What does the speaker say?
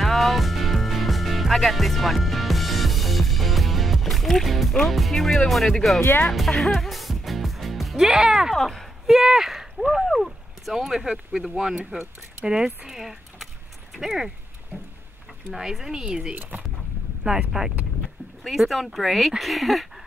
Now I got this one. Oh, he really wanted to go. Yeah. Yeah! Yeah! Woo! It's only hooked with one hook. It is? Yeah. There. Nice and easy. Nice pike. Please don't break.